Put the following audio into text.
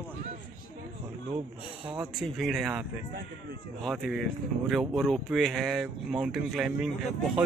और लोग बहुत ही भीड़ है यहाँ पे, बहुत ही भीड़। वो रोपवे है, माउंटेन क्लाइंबिंग है, बहुत।